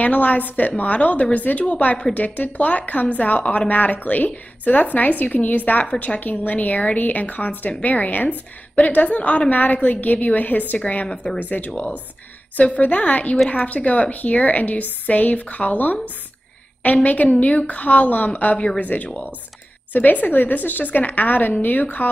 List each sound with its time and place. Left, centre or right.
0.0 s a woman's voice: left
10.8 s a woman's voice: left